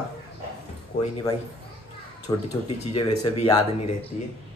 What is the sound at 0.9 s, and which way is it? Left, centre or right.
Speech, left.